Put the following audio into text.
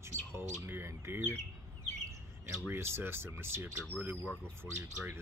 You hold near and dear, and reassess them to see if they're really working for your greatest.